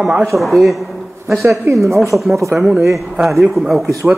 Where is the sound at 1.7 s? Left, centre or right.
Right.